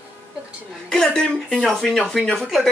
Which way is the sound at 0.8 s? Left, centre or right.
Centre.